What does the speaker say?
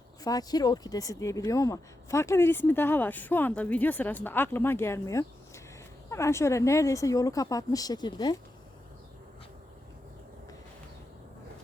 Fakir orkidesi diye biliyorum ama farklı bir ismi daha var. Şu anda video sırasında aklıma gelmiyor. Hemen şöyle neredeyse yolu kapatmış şekilde.